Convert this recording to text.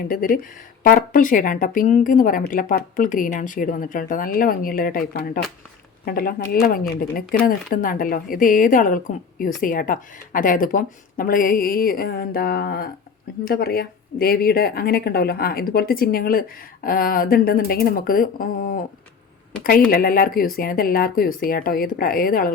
ഇതൊരു പർപ്പിൾ ഷെയ്ഡാണ് കേട്ടോ. പിങ്ക് എന്ന് പറയാൻ പറ്റില്ല, പർപ്പിൾ ഗ്രീനാണ് ഷെയ്ഡ് വന്നിട്ടുള്ളത് കേട്ടോ. നല്ല ഭംഗിയുള്ളൊരു ടൈപ്പാണ് കേട്ടോ. കണ്ടല്ലോ, നല്ല ഭംഗിയുണ്ട്. നെക്കിനെ നെട്ടുന്നുണ്ടല്ലോ. ഇത് ഏത് ആളുകൾക്കും യൂസ് ചെയ്യാം കേട്ടോ. അതായത് ഇപ്പം നമ്മൾ ഈ എന്താ എന്താ പറയുക, ദേവിയുടെ അങ്ങനെയൊക്കെ ഉണ്ടാവുമല്ലോ, ഇതുപോലത്തെ ചിഹ്നങ്ങൾ ഇതുണ്ടെന്നുണ്ടെങ്കിൽ നമുക്കത് കയ്യിലല്ല എല്ലാവർക്കും യൂസ് ചെയ്യാം. ഇത് എല്ലാവർക്കും യൂസ് ചെയ്യാം കേട്ടോ. ഏത് ആളുകൾക്കും.